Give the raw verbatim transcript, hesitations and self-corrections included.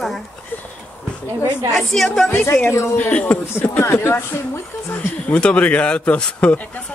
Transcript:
É verdade. Assim eu tô vivendo. Silmar, eu achei muito cansativo. Muito obrigado pela sua... É cansativo.